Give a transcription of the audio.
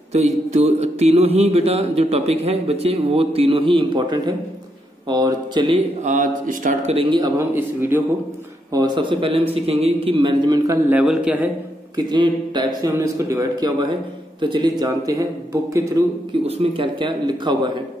तो तीनों ही बेटा जो टॉपिक है बच्चे वो तीनों ही इम्पोर्टेंट है। और चलिए आज स्टार्ट करेंगे अब हम इस वीडियो को। और सबसे पहले हम सीखेंगे कि मैनेजमेंट का लेवल क्या है, कितने टाइप से हमने इसको डिवाइड किया हुआ है। तो चलिए जानते हैं बुक के थ्रू कि उसमें क्या क्या लिखा हुआ है।